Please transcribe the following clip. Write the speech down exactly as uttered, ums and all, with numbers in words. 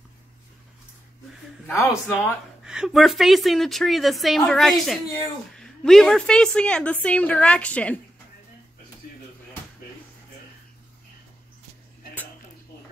Now it's not. We're facing the tree the same I'm direction. Facing you. We were facing it the same direction.